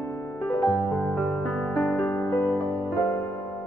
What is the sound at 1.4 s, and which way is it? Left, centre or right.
Music, centre.